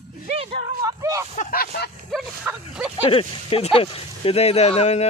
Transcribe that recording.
Ito, ito, ito, ito,